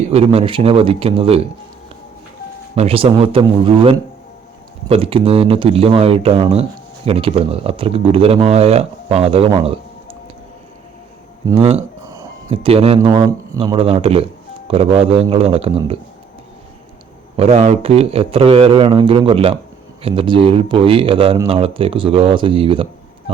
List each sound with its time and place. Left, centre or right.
0.1 s speech: right
2.7 s speech: right
11.4 s speech: right
17.3 s speech: right